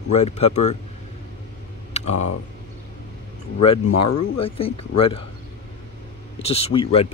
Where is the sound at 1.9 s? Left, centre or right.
Left.